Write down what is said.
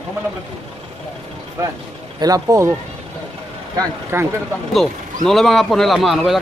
¿Cómo es el nombre tuyo? Franchi. El apodo. Canqui. Canqui. No le van a poner la mano, ¿verdad?